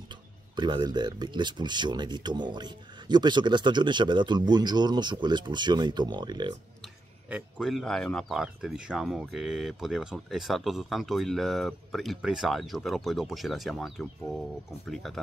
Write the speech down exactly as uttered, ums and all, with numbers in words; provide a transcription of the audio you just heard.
Prima del derby, l'espulsione di Tomori. Io penso che la stagione ci abbia dato il buongiorno su quell'espulsione di Tomori, Leo. E quella è una parte, diciamo, che poteva, è stato soltanto il, il presagio, però poi dopo ce la siamo anche un po' complicata.